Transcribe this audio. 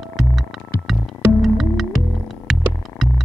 (no speech)